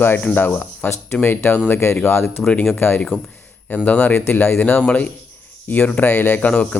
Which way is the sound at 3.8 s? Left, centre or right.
Left.